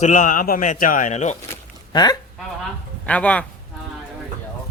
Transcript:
สุดหล่อเอาบ่แม่จอยนะลูก ฮะ เอาบ่